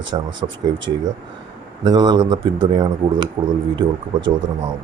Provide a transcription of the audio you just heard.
Channel subscribe ചെയ്യുക. നിങ്ങൾ നൽകുന്ന പിന്തുണയാണ് കൂടുതൽ കൂടുതൽ വീഡിയോകൾക്ക് പ്രചോദനമാവുന്നത്.